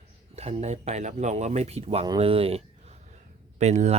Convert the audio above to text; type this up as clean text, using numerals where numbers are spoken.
ท่านได้ไปรับรองว่าไม่ผิดหวังเลย เป็น